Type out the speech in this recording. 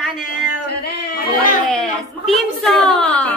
Channel. Yes. Team Song.